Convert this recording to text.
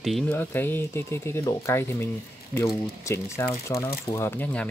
Tí nữa cái độ cay thì mình điều chỉnh sao cho nó phù hợp nhé. Nhà.